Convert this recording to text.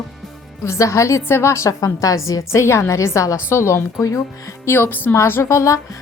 Взагалі, це ваша фантазія. Це я нарізала соломкою і обсмажувала.